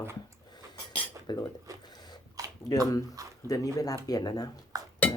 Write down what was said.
ไปโหลด เดือนนี้เวลาเปลี่ยนแล้วนะ